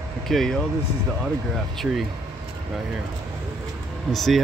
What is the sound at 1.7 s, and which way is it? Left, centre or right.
Speech, centre.